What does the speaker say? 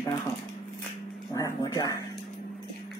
8号，我还活着。